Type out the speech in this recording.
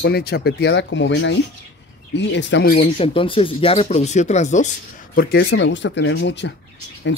Pone chapeteada, como ven ahí, y está muy bonita. Entonces ya reproducí otras dos, porque eso me gusta tener mucha.